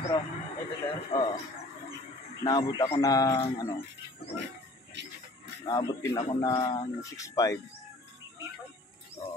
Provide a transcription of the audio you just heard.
Ito, sir? Oo. Naabot ako ng ano. Naabot din ako ng 6.5. Oo.